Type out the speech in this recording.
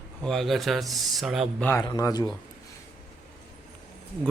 વાગ્યા છે 12:30 અને આ જુઓ.